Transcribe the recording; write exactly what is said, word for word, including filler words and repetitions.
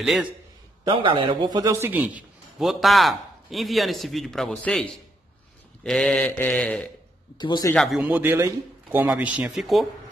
Beleza? Então, galera, eu vou fazer o seguinte. Vou tá enviando esse vídeo pra vocês. É, é, que você já viu o modelo aí, como a bichinha ficou.